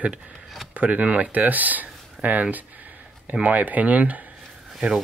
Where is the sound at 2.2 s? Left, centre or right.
Right.